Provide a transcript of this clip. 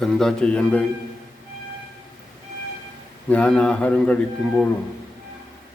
എന്താ ചെയ്യേണ്ടത്? ഞാൻ ആഹാരം കഴിക്കുമ്പോഴും.